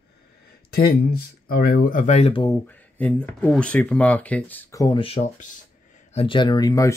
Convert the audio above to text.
Tins are available in all supermarkets, corner shops, and generally most